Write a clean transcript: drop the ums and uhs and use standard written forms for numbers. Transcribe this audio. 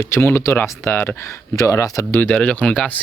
হচ্ছে মূলত রাস্তার দুই ধারে যখন গাছ।